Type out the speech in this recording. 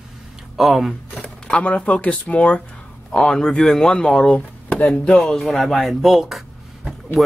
I'm gonna focus more on reviewing one model than those when I buy in bulk.